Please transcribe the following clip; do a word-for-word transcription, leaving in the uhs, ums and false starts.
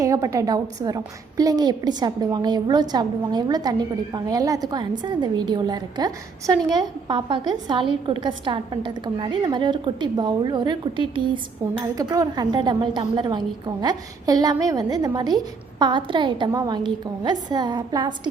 ஏகப்பட்ட டவுட்ஸ் வரும். பிள்ளைங்க எப்படி சாப்பிடுவாங்க, எவ்வளோ சாப்பிடுவாங்க, எவ்வளோ தண்ணி குடிப்பாங்க, எல்லாத்துக்கும் ஆன்சர் இந்த வீடியோவில் இருக்குது. ஸோ நீங்கள் பாப்பாவுக்கு சாலிட் கொடுக்க ஸ்டார்ட் பண்ணுறதுக்கு முன்னாடி இந்த மாதிரி ஒரு குட்டி பவுல், ஒரு குட்டி டீ ஸ்பூன், அதுக்கப்புறம் ஒரு hundred ML tumbler வாங்கிக்கோங்க. எல்லாமே வந்து இந்த மாதிரி பாத்திர ஐட்டமாக வாங்கிக்கோங்க. ச பிளாஸ்டிக்.